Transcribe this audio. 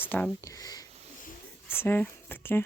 Ставить. Це таке.